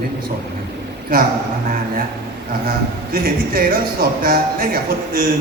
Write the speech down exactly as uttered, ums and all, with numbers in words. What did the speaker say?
เล่นสดครับ ครับ มานานแล้ว อ่าฮะคือเห็นพี่เจแล้วสดจะเล่นกับคนอื่น